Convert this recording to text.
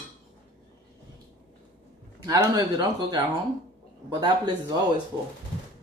I don't know if they don't cook at home, but that place is always full.